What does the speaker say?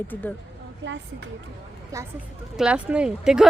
तिथं. Class. Classes. Class नाही ते घर.